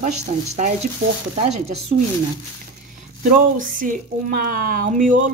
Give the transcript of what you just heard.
Bastante, tá? É de porco, tá, gente? É suína. Trouxe um miolo.